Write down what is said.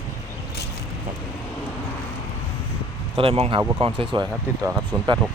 ครับ ถ้าได้มองหาอุปกรณ์สวยๆครับ ติดต่อครับ 086